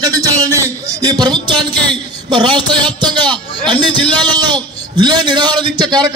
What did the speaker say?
ప్రకటించాలని ఈ ప్రభుత్వానికి రాష్ట్ర వ్యాప్తంగా అన్ని జిల్లాలలో రిలే నిరాహార దీక్ష కార్యక్రమం.